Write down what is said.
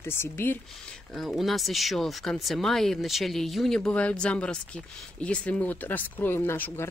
Это Сибирь. У нас еще в конце мая и в начале июня бывают заморозки. И если мы вот раскроем нашу